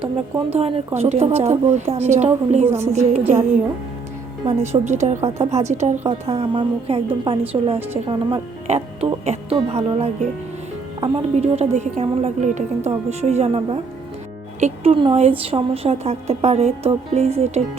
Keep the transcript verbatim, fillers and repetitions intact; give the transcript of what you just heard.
তোমরা কোন ধরনের কন্টেন্ট চাও বলতে আমি সেটাও প্লিজ আমাকে একটু জানিও। মানে সবজিটার কথা, ভাজিটার কথা, আমার মুখে একদম পানি চলে আসছে, কারণ আমার এত এত ভালো লাগে। আমার ভিডিওটা দেখে কেমন লাগলো এটা কিন্তু অবশ্যই জানাবা। একটু নয়েজ সমস্যা থাকতে পারে, তো প্লিজ এটা একটু।